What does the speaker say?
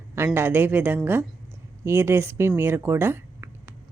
And అదేవిధంగా ఈ recipe మీరు కూడా.